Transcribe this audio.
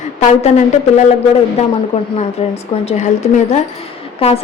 తాగుతానంటే పిల్లలకు కూడా ఇద్దాం అనుకుంటున్నాను ఫ్రెండ్స్. కొంచెం హెల్త్ మీద.